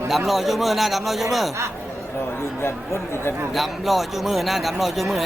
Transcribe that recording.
ดำรอชูมือนะ ดำรอชูมือ รอยืนยันผลที่จะ ดำรอชูมือนะ ดำรอชูมือ